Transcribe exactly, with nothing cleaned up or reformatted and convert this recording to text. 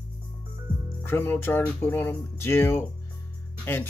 Criminal charges put on him, jail, and